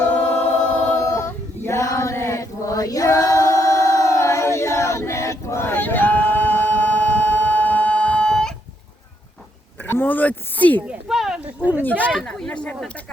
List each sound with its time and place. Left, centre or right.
0.2 s choir: left
0.9 s male singing: left; by 8.5 s centre
9.8 s speech: left
11.1 s a sound: centre
12.0 s speech: centre